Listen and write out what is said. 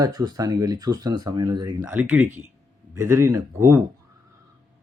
చూస్తానికి వెళ్ళి చూస్తున్న సమయంలో జరిగిన అలికిడికి బెదిరిన గోవు.